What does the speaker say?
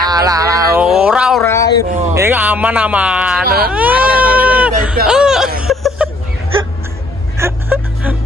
Lah, ora ora. Ini aman aman.